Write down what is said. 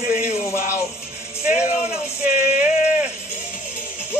Bem e o mal, ser ou não ser.